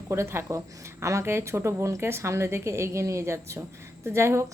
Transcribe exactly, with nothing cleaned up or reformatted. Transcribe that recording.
করে থাকো, আমাকে ছোট বোনকে সামনের দিকে এগিয়ে নিয়ে যাচ্ছ। তো যাই হোক।